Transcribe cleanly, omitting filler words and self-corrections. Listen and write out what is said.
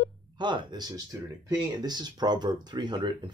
Hi, this is Tutor Nick P, and this is Proverb 300.